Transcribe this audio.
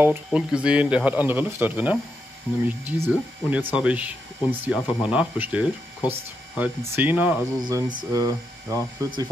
Und gesehen, der hat andere Lüfter drin, nämlich diese. Und jetzt habe ich uns die einfach mal nachbestellt. Kostet halt einen Zehner, also sind es ja, 40,